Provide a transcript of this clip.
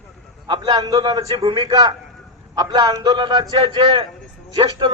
आपल्या आंदोलनाची भूमिका, आपल्या आंदोलनाचे जे ज्येष्ठ.